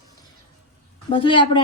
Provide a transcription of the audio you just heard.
બધું આપણે.